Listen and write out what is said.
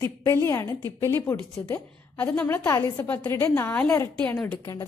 തിപ്പലിയാണ്, തിപ്പലി പൊടിച്ചത്. അത് നമ്മൾ താലീസപത്രിയുടെ 4 ഇരട്ടിയാണ് എടുക്കേണ്ടത്.